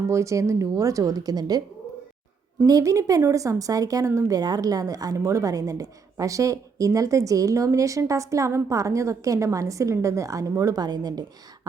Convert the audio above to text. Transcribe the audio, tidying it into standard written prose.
സംഭവിച്ചതെന്ന് നൂറ ചോദിക്കുന്നുണ്ട്. നെവിനിപ്പോൾ എന്നോട് സംസാരിക്കാനൊന്നും വരാറില്ല എന്ന് അനുമോള് പറയുന്നുണ്ട്. പക്ഷേ ഇന്നലത്തെ ജയിൽ നോമിനേഷൻ ടാസ്കിൽ അവൻ പറഞ്ഞതൊക്കെ എന്റെ മനസ്സിലുണ്ടെന്ന് അനുമോള് പറയുന്നുണ്ട്.